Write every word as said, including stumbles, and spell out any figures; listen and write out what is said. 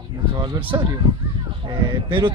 nuestros adversarios. Eh, pero